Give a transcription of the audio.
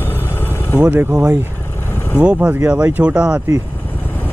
वो देखो भाई, वो फंस गया भाई छोटा हाथी।